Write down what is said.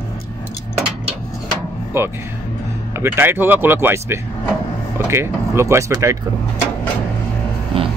Okay, अब ये tight होगा क्लॉकवाइज पे। ओके, क्लॉकवाइज पे टाइट करो।